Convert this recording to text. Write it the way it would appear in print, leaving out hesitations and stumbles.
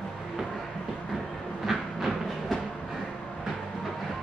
(no speech)